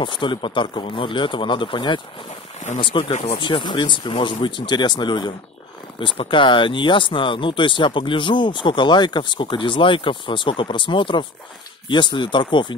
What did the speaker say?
Что ли, по Таркову, но для этого надо понять, насколько это вообще, в принципе, может быть интересно людям. То есть пока не ясно, ну, то есть я погляжу, сколько лайков, сколько дизлайков, сколько просмотров. Если Тарков